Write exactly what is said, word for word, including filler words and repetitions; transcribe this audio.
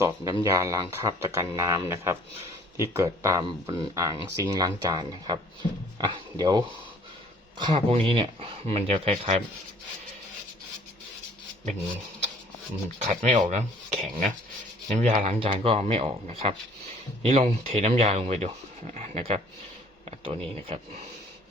สอบน้ำยาล้างคราบตะกันน้ำนะครับ ที่เกิดตามบนอ่างซิงค์ล้างจานนะครับ อ่ะเดี๋ยว คราบพวกนี้เนี่ย มันจะคล้ายๆ เป็น มันขัดไม่ออกนะแข็งนะ น้ำยาล้างจานก็เอาไม่ออกนะครับ นี่ลองเทน้ำยาลงไปดู นะครับ ตัวนี้นะครับ